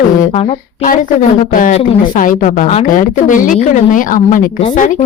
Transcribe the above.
அடுத்ததாக பார்த்தீங்கன்னா சாய்பாபாவுக்கு, அடுத்து வெள்ளிக்கிழமை அம்மனுக்கு, சனி.